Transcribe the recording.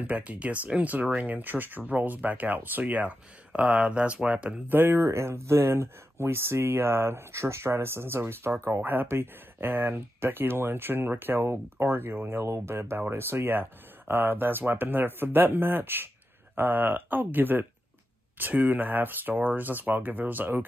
Becky gets into the ring and Trish rolls back out. So yeah, that's what happened there. And then we see Trish Stratus and Zoey Stark all happy, and Becky Lynch and Raquel arguing a little bit about it. So yeah, that's what happened there. For that match, I'll give it 2.5 stars. That's why I'll give it. It was an